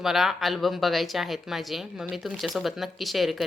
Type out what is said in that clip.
तुम्हाला अल्बम बघायचे आहेत माझे, मग मी तुमच्यासोबत नक्की शेअर करेन.